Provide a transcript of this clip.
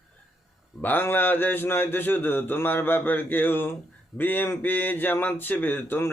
বাংলাদেশ নয় তো শুধু তোমার বাপের কেউ, বিএনপি জামাত শিবির তোমরা।